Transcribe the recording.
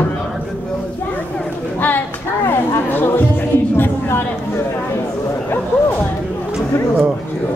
Tara actually just got it. Oh, cool. Oh.